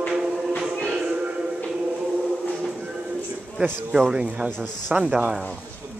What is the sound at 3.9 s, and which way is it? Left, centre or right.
Speech, centre.